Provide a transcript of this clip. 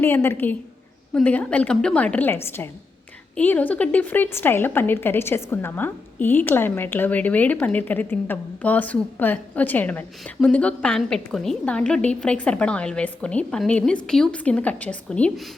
అందరికీ ముందుగా welcome to matter life style. ఈరోజు ఒక డిఫరెంట్ స్టైల్లో పన్నీర్ కర్రీ చేసుకుందామా? ఈ క్లైమేట్లో వేడి వేడి పన్నీర్ కర్రీ తింటాం, బా సూపర్ వచ్చేయడమే. ముందుగా ఒక ప్యాన్ పెట్టుకుని దాంట్లో డీప్ ఫ్రైకి సరిపడా ఆయిల్ వేసుకుని పన్నీర్ని క్యూబ్స్ కింద కట్ చేసుకుని.